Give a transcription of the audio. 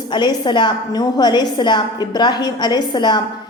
അലൈഹിസ്സലാം, നൂഹ് അലൈഹിസ്സലാം, ഇബ്രാഹിം അലൈഹിസ്സലാം.